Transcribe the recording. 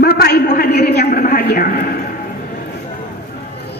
Bapak Ibu hadirin yang berbahagia.